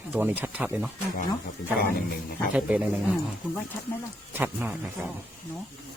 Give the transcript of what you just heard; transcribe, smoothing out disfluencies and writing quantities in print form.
ตัวนี้ชัดๆเลยเนาะ ครับเป็น911นะครับ ไม่ใช่เป็นหนึ่งนะ คุณว่าชัดไหมล่ะ ชัดมากนะครับ เนาะ